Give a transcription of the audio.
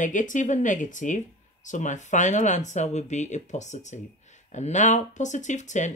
Negative and negative, so my final answer will be a positive. And now positive 10.